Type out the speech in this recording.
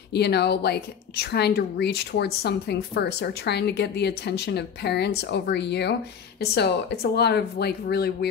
You know, like trying to reach towards something first or trying to get the attention of parents over you. So it's a lot of like really weird.